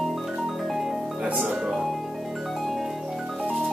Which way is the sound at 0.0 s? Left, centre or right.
Centre.